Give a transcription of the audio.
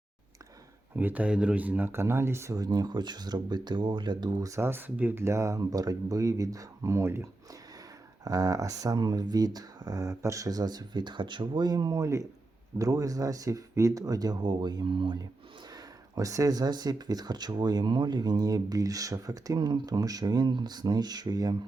Вітаю, друзі, на каналі. Сьогодні хочу зробити огляд двох засобів для боротьби від молі. А саме перший засіб від харчової молі, другий засіб від одягової молі. Ось цей засіб від харчової молі, він є більш ефективним, тому що він знищує.